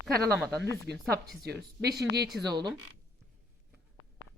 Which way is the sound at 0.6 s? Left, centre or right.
Right.